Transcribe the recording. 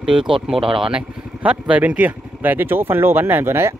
Từ cột màu đỏ đỏ này hất về bên kia, về cái chỗ phân lô bán nền vừa nãy.